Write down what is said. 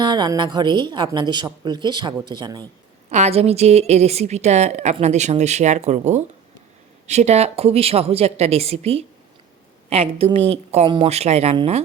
রান্নাঘরে আপনাদের সকলকে স্বাগত জানাই। আজ আমি যে রেসিপিটা আপনাদের সঙ্গে শেয়ার করব সেটা খুবই সহজ একটা রেসিপি, একদমই কম মশলায় রান্না।